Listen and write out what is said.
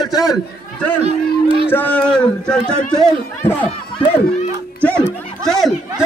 चल चल चल चल चल चल चल चल चल।